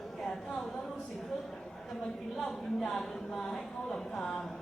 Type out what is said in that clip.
แก่เฒ่าแล้วลูกศิษย์ก็จะมากินเหล้ากินยากันมาให้เขารำคาญ